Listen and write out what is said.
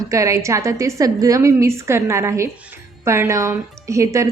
करायच्या. आता ते सगळं मी मिस करणार आहे. पण हे तर.